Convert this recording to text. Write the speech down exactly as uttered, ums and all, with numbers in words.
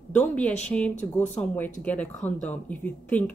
Don't be ashamed to go somewhere to get a condom if you think.